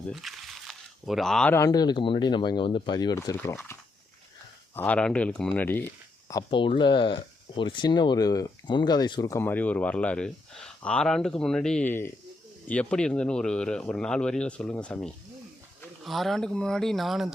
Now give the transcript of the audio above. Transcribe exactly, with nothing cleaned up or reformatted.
ஒரு ஆறு ஆண்டுகளுக்கு முன்னாடி நம்ம இங்கே வந்து பதிவு எடுத்திருக்கிறோம். ஆறு ஆண்டுகளுக்கு முன்னாடி அப்போ உள்ள ஒரு சின்ன ஒரு முன்கதை சுருக்கம் மாதிரி ஒரு வரலாறு. ஆறு ஆண்டுக்கு முன்னாடி எப்படி இருந்ததுன்னு ஒரு ஒரு ஒரு நாலு வரியில் சொல்லுங்கள் சாமி. ஆறு ஆண்டுக்கு முன்னாடி நானும்.